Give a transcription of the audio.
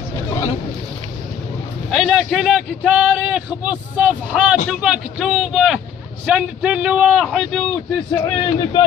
لك تاريخ بالصفحات مكتوبة، سنة 91.